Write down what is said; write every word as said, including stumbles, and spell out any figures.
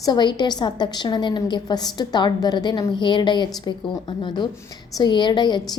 So white hairs ಆದ ತಕ್ಷಣವೇ ನಮಗೆ ಫಸ್ಟ್ ಥಾಟ್ ಬರೋದೇ ನಮ್ಗೆ ಹೇರ್ ಡೈ ಹಚ್ಚಬೇಕು ಅನ್ನೋದು. So hair dye ಹಚ್ಚಿ.